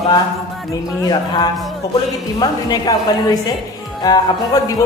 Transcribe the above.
বা মিমি, ৰাধা সকলোকে ইমান ধুনীয়াকৈ আঁকোৱালি লৈছে। আপোনালোকক দিব।